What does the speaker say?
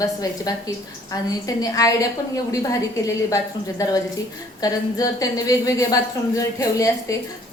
बसवायचे बाकी. आणि त्यांनी आयडिया पण एवढी भारी केलेली बाथरूमच्या दरवाजाची, कारण जर त्यांनी वेगवेगळे बाथरूम जर ठेवले असते.